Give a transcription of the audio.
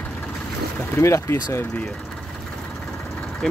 Las primeras piezas del día.